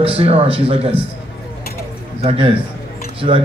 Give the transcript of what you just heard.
Sexy or she's a guest? She's a guest. She's a